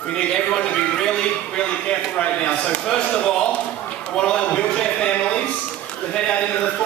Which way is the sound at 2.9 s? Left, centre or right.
Centre.